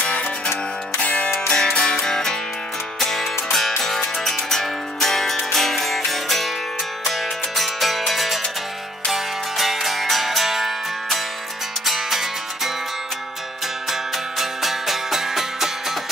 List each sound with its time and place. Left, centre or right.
1.0 s music: left
1.5 s music: centre
7.5 s music: centre
14.4 s music: centre